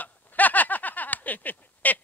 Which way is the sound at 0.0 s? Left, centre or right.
Left.